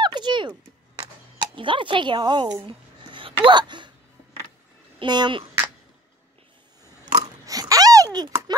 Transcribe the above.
Could you? You gotta take it home. What? Ma'am. Egg!